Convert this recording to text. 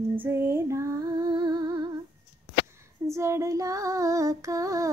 समजेना जडला का.